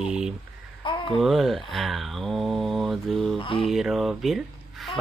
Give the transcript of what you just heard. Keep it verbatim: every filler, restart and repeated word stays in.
Qul a'udzu birabbil.